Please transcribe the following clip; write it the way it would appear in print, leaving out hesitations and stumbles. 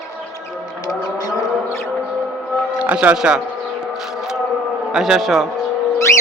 আসো আসো আসো আসো।